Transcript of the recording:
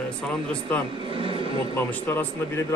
San Andreas'tan modlamışlar. Aslında birebir.